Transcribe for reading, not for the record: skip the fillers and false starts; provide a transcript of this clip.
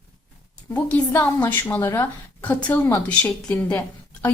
Bu gizli anlaşmalara katılmadı şeklinde.